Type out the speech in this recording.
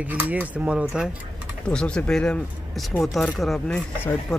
के लिए इस्तेमाल होता है। तो सबसे पहले हम इसको उतार कर अपने साइड पर।